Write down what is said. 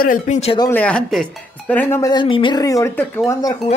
El pinche doble antes. Espero no me dé el mimirri ahorita que voy a andar jugando.